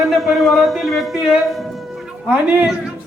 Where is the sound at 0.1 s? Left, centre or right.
Centre.